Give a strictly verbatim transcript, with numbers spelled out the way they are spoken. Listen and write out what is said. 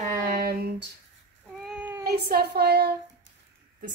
And hey, Sapphire.